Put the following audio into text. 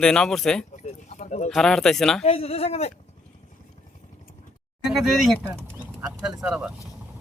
না পড়ছে, হারা হারতাইছে না।